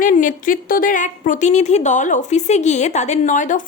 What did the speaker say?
নেতৃত্বদের এক প্রতিনিধি দল অফিসে গিয়ে তাদের ৯ দফা।